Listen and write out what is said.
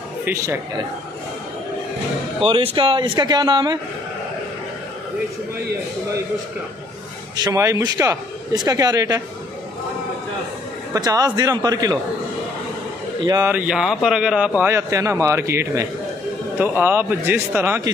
Fish check करें। और इसका क्या नाम है? ये शुमाई है, शुमाई मुश्का। शुमाई मुश्का। इसका क्या रेट है? 50 दिरहम पर किलो। यार यहाँ पर अगर आप आ जाते हैं ना मार्केट में, तो आप जिस तरह की।